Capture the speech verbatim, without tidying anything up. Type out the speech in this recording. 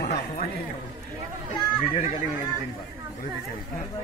Video recording হয়ে গেছে তিনবার বলে দিচ্ছি আমি।